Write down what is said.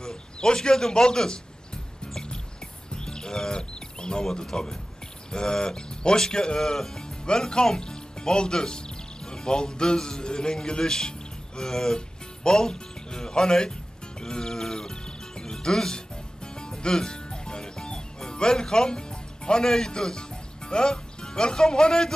Hoş geldin Baldız. Anlamadı tabii. Welcome Baldız. Baldız in English, bal, honey, dız, dız. Yani welcome honey dız. Ha? Welcome honey.